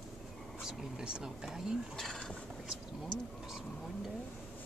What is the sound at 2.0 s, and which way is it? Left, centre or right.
Speech, centre.